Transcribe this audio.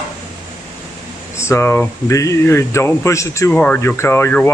So don't push it too hard, you'll cut all your